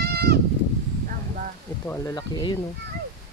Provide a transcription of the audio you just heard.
Saan ba? Ito, ang lalaki. Ayun oh.